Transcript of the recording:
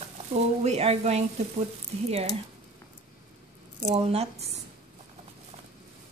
So we are going to put here walnuts.